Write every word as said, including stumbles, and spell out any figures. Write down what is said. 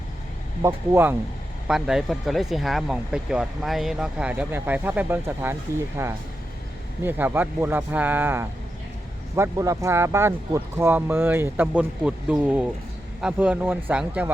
บ่กว้างปานใดเพิ่นก็เลยสิหาหม่องไปจอดใหม่เนาะค่ะ เดี๋ยวแม่ไฟพาไปเบิ่งสถานที่ค่ะ นี่ค่ะ วัดบุรพา วัดบุรพาบ้านกุดคอเมยตำบลกุดดู อำเภอโนนสังจังหวัด